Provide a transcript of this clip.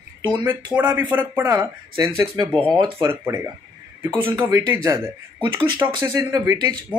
तो उनमें थोड़ा भी फर्क पड़ा ना, सेंसेक्स में बहुत फर्क पड़ेगा, because उनका वेटेज ज़्यादा है। कुछ कुछ स्टॉक्स ऐसे जिनका वेटेज बहुत।